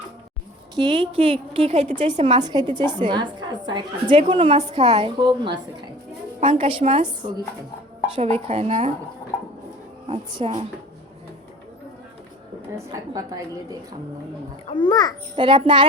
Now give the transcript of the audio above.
কি কি কি খাইতে চাইছে? মাছ খাইতে চাইছে? মাছ খায়, চাই খায়। যে কোনো মাছ খায়। খুব মাছ খায়। পাঙ্কাশ মাছ সবই খায়। সবই খায় না? আচ্ছা। শাক পাতা এগুলো দিয়ে খাম। তাহলে আপনি আর।